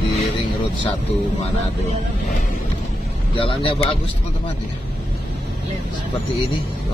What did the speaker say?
Di Ring Road 1 Manado. Jalannya bagus teman-teman ya. Seperti ini.